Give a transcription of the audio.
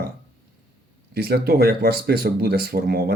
Після того, як ваш список буде сформований,